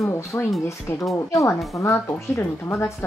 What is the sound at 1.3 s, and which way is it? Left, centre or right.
Speech, left.